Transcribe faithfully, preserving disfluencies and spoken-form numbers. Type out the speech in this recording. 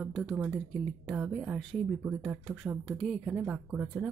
শব্দ তোমাদেরকে লিখতে হবে, আর সেই বিপরীতার্থক শব্দ দিয়ে এখানে বাক্য রচনা।